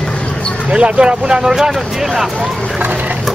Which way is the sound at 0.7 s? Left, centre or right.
Right.